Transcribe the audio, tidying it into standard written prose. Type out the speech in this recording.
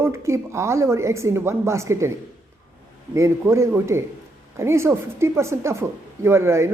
Don't keep all your eggs in one basket అని. నేను కోరేది ఒకటే, కనీసం 50% ఆఫ్ your.